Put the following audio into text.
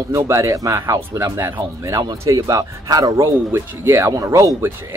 Nobody at my house when I'm not home. And I want to tell you about how to roll with you. Yeah, I want to roll with you.